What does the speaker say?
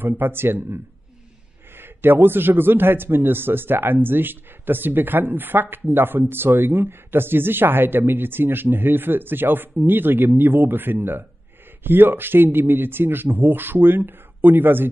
Von Patienten. Der russische Gesundheitsminister ist der Ansicht, dass die bekannten Fakten davon zeugen, dass die Sicherheit der medizinischen Hilfe sich auf niedrigem Niveau befinde. Hier stehen die medizinischen Hochschulen, Universitäten.